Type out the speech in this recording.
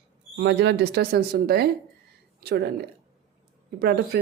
మధ్యలో డిస్టర్షన్స్ ఉంటాయి చూడండి. ఇప్పుడు అటు.